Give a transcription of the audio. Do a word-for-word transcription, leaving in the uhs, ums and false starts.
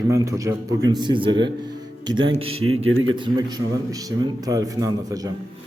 Ercüment Hoca. Bugün sizlere giden kişiyi geri getirmek için olan işlemin tarifini anlatacağım.